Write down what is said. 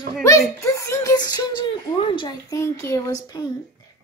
Wait, the thing is changing orange. I think it was pink.